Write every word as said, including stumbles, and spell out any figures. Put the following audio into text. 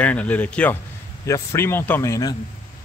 Dele aqui, ó. E a Fremont também, né?